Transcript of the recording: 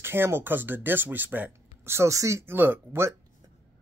Camel because the disrespect. So see, look, what.